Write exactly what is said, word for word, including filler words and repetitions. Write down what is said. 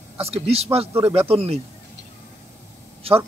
আজকে বিশ মাস ধরে বেতন নেই। সরকার।